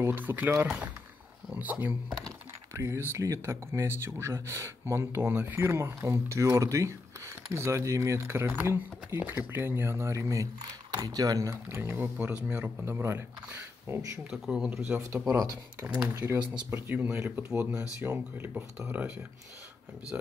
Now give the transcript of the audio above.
Вот футляр, он с ним привезли, так вместе уже Монтона фирма, он твердый, и сзади имеет карабин и крепление на ремень. Это идеально для него по размеру подобрали. В общем, такой вот, друзья, фотоаппарат. Кому интересна спортивная или подводная съемка, либо фотография, обязательно.